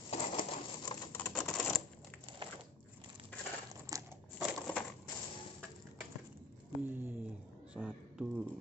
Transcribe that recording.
Wih, satu.